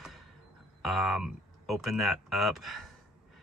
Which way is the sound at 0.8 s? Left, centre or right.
Centre.